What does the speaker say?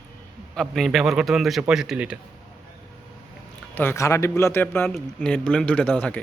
আপনি ব্যবহার করতে পারেন 265 লিটার। তবে খাড়া ডিপগুলোতে আপনার নেট ভলিউম দুটো দেওয়া থাকে।